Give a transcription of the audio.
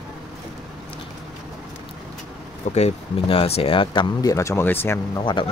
Ok, mình sẽ cắm điện vào cho mọi người xem nó hoạt động.